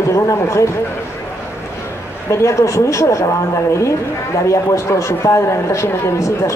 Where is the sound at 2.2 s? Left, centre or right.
Left.